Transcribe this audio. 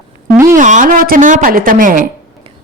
నీ ఆలోచన ఫలితమే.